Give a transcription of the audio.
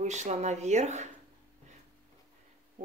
Вышла наверх.